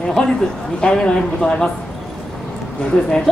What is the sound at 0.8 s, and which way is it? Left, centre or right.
Speech, centre.